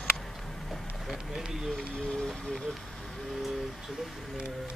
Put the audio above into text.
Maybe you have to look in a.